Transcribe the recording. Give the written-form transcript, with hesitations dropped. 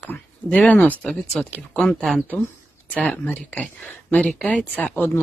90% контенту — це Mary Kay. Mary Kay – це одно.